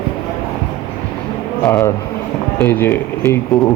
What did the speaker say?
আর এই যে এই গরুর।